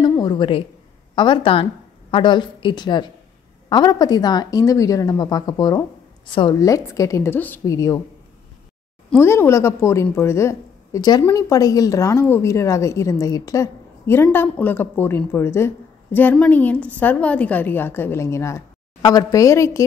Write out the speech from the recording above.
ஒருவரே, அவர்தான் Adolf Hitler. அவரை பற்றி தான் இந்த வீடியோவில் நம்ம பார்க்க போகிறோம். So let's get into this video. முதல் உலகப் போரின் பொழுது ஜெர்மனி படையில் இராணுவ வீரராக இருந்த ஹிட்லர் இரண்டாம் உலகப் போரின் பொழுது ஜெர்மனியின் சர்வாதிகாரியாக விளங்கினார். அவர் பெயரை